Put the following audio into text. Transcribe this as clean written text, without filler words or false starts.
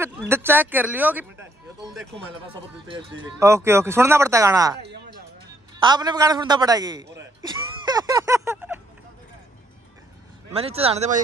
Check कर लियो कि okay okay, सुनना पड़ता गाना, आपने भी गाना सुनना पड़ेगी। मैं नीचे जाने दे भाई।